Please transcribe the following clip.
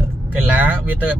កីឡាវាទៅ។